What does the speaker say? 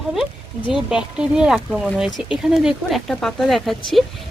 হবে যে ব্যাকটেরিয়ার আক্রমণ হয়েছে। এখানে দেখুন একটা পাতা দেখাচ্ছি।